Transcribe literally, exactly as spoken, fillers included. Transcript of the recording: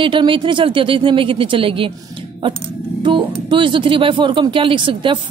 Litre में इतनी चलती है तो इतने में कितनी चलेगी और two two is to three by four को हम क्या लिख सकते हैं?